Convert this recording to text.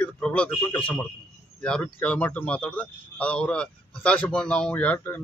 ಇದು ಪ್ರಬಲ ತಿಳ್ಕೊಂಡು ಕೆಲಸ ಮಾಡ್ತೀವಿ. ಯಾರು ಕೆಳಮಟ್ಟ ಮಾತಾಡ್ದೆ ಅವರ ಹತಾಶೆ ಬಂದು ನಾವು ಎಷ್ಟು.